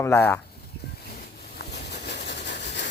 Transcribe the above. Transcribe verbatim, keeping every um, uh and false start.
ำอะไรอ่ะ